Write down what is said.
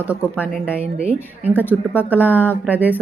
తక్కువ 12 అయింది. ఇంకా చుట్టుపక్కల ప్రదేశ.